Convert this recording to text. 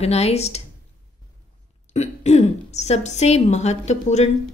Organised सबसे महत्वपूर्ण।